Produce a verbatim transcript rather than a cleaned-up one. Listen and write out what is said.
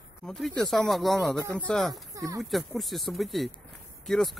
Смотрите, самое главное, до конца и будьте в курсе событий Кировского.